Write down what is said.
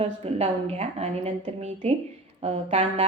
लावून घ्या. आणि नंतर मी इथे कांदा.